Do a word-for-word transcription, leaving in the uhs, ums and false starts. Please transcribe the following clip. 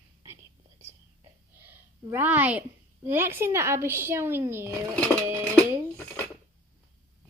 I need the lids back. Right, the next thing that I'll be showing you is